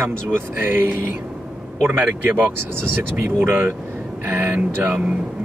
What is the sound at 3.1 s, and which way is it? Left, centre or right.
Speech, right.